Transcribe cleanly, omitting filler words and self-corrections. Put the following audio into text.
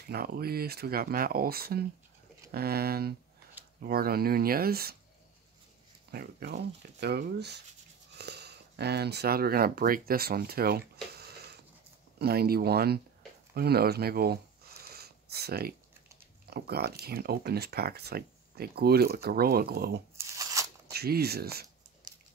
Not least, we got Matt Olson and Eduardo Nunez. There we go. Get those. And sadly, we're going to break this one too. 91. Who knows? Maybe we'll see. Oh god, you can't even open this pack. It's like they glued it with Gorilla Glue. Jesus.